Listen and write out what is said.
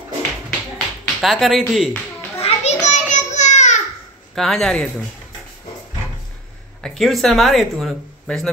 क्या कर रही थी? कहाँ जा रही है तुम? क्यों शर्मा रही है तुम? वैष्णव।